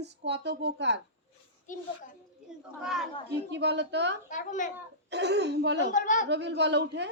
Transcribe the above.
কত প্রকার? তিন প্রকার। কি কি বলো তো? তারপর ম্যাম। বলো রবিউল, বলো উঠে।